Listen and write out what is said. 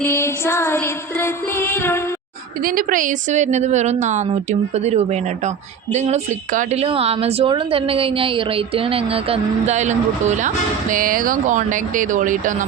ചരിത്രത്തിലുണ്ട്. ഇതിന്റെ പ്രൈസ് വരുന്നത് വെറും 430 രൂപയാണ് കേട്ടോ. ഇത് നിങ്ങൾ ഫ്ലിപ്കാർട്ടിലും ആമസോണിലും തന്നെ കഴിഞ്ഞാൽ ഈ റേറ്റിന് നിങ്ങൾക്ക് എന്തായാലും കിട്ടൂല. വേഗം കോണ്ടാക്ട് ചെയ്തോളൂ കേട്ടോ.